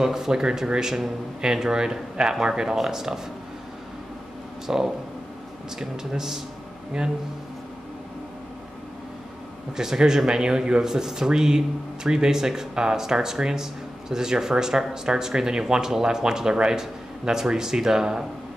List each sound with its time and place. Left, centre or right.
0.0 s speech: centre
4.6 s speech: centre
9.8 s speech: centre